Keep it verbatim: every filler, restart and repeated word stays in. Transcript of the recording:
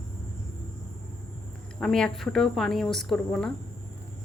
আমি এক ফোঁটাও পানি ইউজ করব না।